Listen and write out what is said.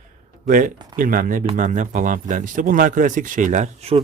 Ve bilmem ne bilmem ne falan filan. İşte bunlar klasik şeyler. Şurada.